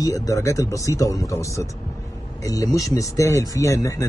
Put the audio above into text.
الدرجات البسيطة والمتوسطة اللي مش مستاهل فيها ان إحنا.